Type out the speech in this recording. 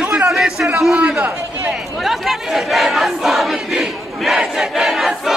Nećete nas slomiti! Nećete nas.